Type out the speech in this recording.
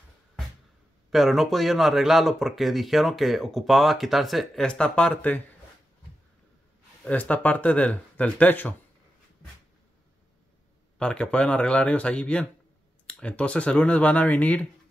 Pero no pudieron arreglarlo porque dijeron que ocupaba quitarse esta parte del techo para que puedan arreglar ellos ahí bien. Entonces el lunes van a venir.